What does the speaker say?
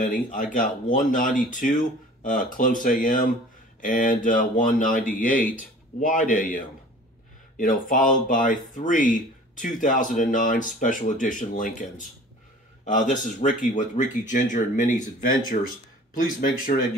I got 192 close AM and 198 wide AM. You know, followed by three 2009 special edition Lincolns. This is Ricky with Ricky Ginger and Minnie's Adventures. Please make sure that